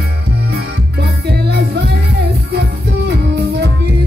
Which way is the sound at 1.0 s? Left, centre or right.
Right.